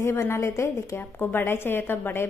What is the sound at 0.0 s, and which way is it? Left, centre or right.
A woman's voice, left.